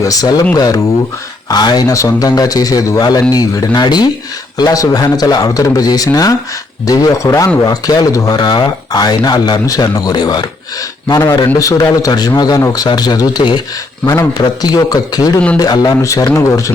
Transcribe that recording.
వసల్లం గారు ఆయన సొంతంగా చేసే దువాలన్నీ విడనాడి అల్లాహ్ సుబ్హానహు వతఆలా అవతరింపజేసిన దివ్య ఖురాన్ వాక్యాల ద్వారా ఆయన అల్లాహ్ను శరణుగోరేవారు. మనం ఆ రెండు సూరాలు తర్జుమాగాను ఒకసారి చదివితే మనం ప్రతి ఒక్క కీడు నుండి అల్లాహ్ను శరణు.